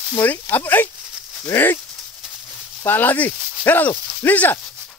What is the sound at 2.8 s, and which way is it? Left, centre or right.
Speech, left.